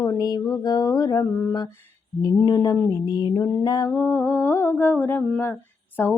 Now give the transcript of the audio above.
నీవు గౌరమ్మ, నిన్ను నమ్మి నేనున్నావో గౌరమ్మ.